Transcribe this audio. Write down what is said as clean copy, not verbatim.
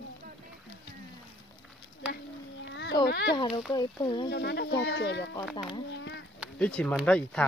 Koj ua cag rau koj ib pawg, cag tsuas yuav qos tas. Ib chim mas nrog ib tham.